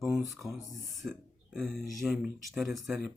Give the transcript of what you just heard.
Wąsko z ziemi, cztery serie.